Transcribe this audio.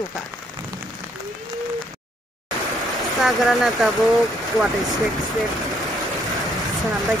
Chagrana tabuk watui sek sek swnambai.